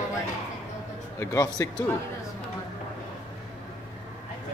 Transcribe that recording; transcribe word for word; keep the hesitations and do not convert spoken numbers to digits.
A golf stick too.